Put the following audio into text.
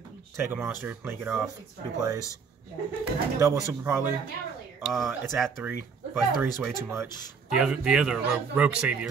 Take a monster, link it off, do plays. Double Super Poly. It's at 3, but 3 is way too much. The other Rogue Savior.